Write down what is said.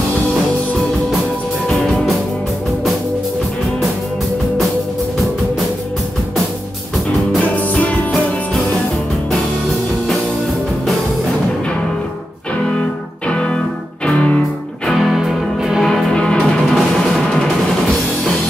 The sweet when it's dead. The sweet when it's dead.